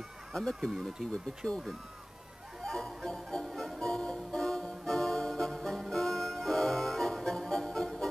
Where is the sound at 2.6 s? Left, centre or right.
Centre.